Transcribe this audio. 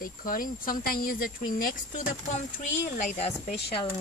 They cutting. Sometimes use the tree next to the palm tree, like the special.